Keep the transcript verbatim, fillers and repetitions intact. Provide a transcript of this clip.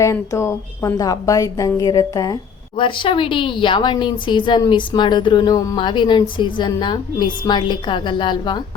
ಅಂತೂ ಒಂದು ಹಬ್ಬ ಇದ್ದಂಗೆ ಇರುತ್ತೆ. ವರ್ಷವಿಡೀ ಯಾವ ಹಣ್ಣಿನ ಸೀಸನ್ ಮಿಸ್ ಮಾಡಿದ್ರು ಮಾವಿನ ಹಣ್ಣು ಸೀಸನ್ನ ಮಿಸ್ ಮಾಡ್ಲಿಕ್ಕಾಗಲ್ಲ ಅಲ್ವಾ?